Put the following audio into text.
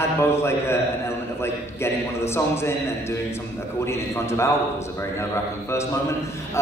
Had both like an element of like getting one of the songs in and doing some accordion in front of Al, which was a very nerve-wracking first moment.